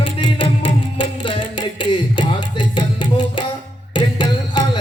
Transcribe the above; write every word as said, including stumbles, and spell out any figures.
தினமும் முந்தனுக்கு ஆசை சண்முகா எங்கள்.